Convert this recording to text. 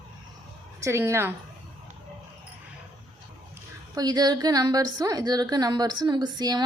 சரிங்களா? இப்போ இதில் இருக்க நம்பர்ஸும் இதில் இருக்க நம்பர்ஸும் நமக்கு சேமாக.